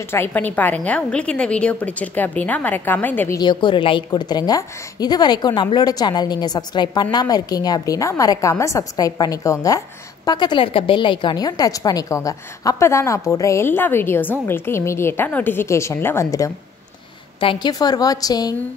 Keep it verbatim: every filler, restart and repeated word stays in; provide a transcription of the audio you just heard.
Try பண்ணி பாருங்கள். உங்களுக்கு இந்த வீடியோ பிடிச்சிருக்கு அப்படின்னா மறக்காமல் இந்த வீடியோக்கு ஒரு லைக் கொடுத்துருங்க. இது வரைக்கும் நம்மளோட சேனல் நீங்கள் சப்ஸ்கிரைப் பண்ணாமல் இருக்கீங்க அப்படின்னா மறக்காமல் சப்ஸ்கிரைப் பண்ணிக்கோங்க. பக்கத்தில் இருக்க பெல் ஐக்கானையும் டச் பண்ணிக்கோங்க. அப்போ தான் நான் போடுற எல்லா வீடியோஸும் உங்களுக்கு இமீடியட்டாக நோட்டிஃபிகேஷனில் வந்துடும். Thank you for வாட்சிங்.